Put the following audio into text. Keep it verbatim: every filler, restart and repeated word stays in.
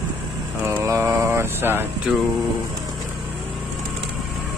Los, aduh.